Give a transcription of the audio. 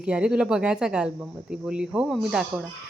की अरे तुला बघायचा का अल्बम? मग ती बोलली हो मम्मी दाखव ना.